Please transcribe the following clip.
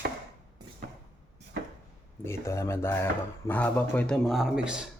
Dito naman tayo. Mahaba po ito mga kamix.